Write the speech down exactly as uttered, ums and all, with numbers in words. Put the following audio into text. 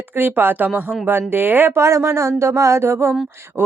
কৃপাতমহং বন্দে পরমানন্দ মাধবম।